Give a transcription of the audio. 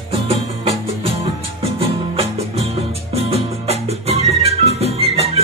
(no speech)